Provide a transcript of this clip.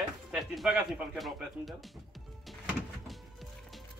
Certinho, devagarzinho para não quebrar o pezinho dela.